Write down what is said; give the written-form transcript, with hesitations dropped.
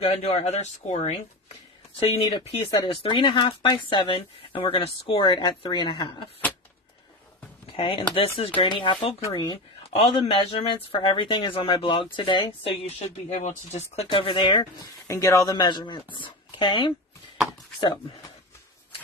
Go ahead and do our other scoring. So you need a piece that is 3.5 by 7, and we're going to score it at 3.5. Okay, and this is Granny Apple Green. All the measurements for everything is on my blog today, so you should be able to just click over there and get all the measurements. Okay, so